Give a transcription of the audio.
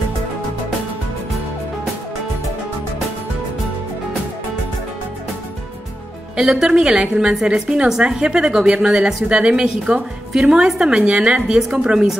El doctor Miguel Ángel Mancera Espinosa, jefe de gobierno de la Ciudad de México, firmó esta mañana 10 compromisos.